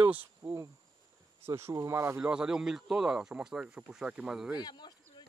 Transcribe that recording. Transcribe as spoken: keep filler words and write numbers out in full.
Deus por essa chuva maravilhosa ali, o milho todo, olha, deixa eu mostrar, deixa eu puxar aqui mais uma vez.